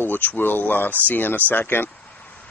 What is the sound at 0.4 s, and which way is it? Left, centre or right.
Speech, left.